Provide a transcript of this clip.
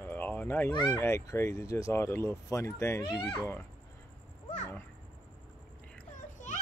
All night, you don't even act crazy. Just all the little funny things you be doing. You know?